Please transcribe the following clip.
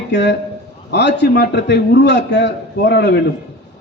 ஆட்சி மாற்றத்தை உருவாக்க போராட வேண்டும்.